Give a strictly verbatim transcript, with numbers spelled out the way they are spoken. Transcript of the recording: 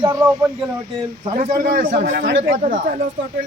चारला ओपन केलं हॉटेल. साडेचार काय, सा- साडेपाचला. चालू असतं हॉटेल.